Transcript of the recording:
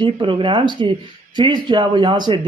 Programmes की fees जो है वो यहाँ से।